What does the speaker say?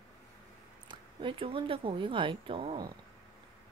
왜 좁은데 거기 가 있어?